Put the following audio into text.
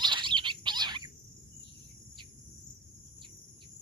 (no speech)